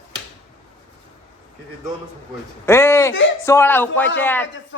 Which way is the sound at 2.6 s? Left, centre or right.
Centre.